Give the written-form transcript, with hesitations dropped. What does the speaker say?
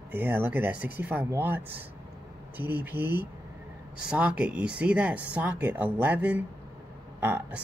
Yeah, look at that, 65 watts, TDP, socket. You see that socket 11?